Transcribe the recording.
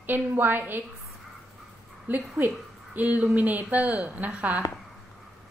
NYX Liquid Illuminator นะคะ